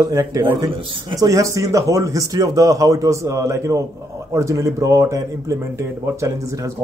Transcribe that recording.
Enacted, I think. So you have seen the whole history of the how it was originally brought and implemented, what challenges it has gone.